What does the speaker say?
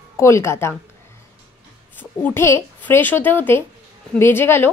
কলকাতা। উঠে ফ্রেশ হতে হতে বেজে গেল।